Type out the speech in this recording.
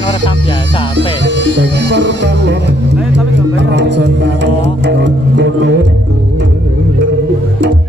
Rekam biasa HP. Sing pertelon. Tapi gambarnya. Oh. Kono.